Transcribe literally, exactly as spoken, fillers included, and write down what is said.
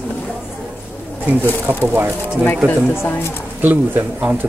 The copper wire and put To make the them, design. Glue them onto.